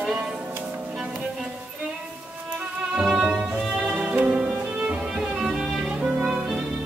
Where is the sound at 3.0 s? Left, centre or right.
Centre.